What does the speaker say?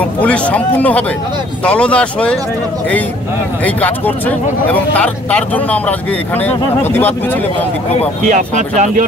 Police সম্পূর্ণভাবে দলদাস হয়ে এই কাজ করছে এবং তার জন্য আমরা আজকে এখানে প্রতিবাদ মিছিল এবং বিক্ষোভ। কি আপনার ত্রাণ দেওয়ার?